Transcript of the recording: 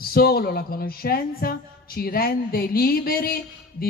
Solo la conoscenza ci rende liberi di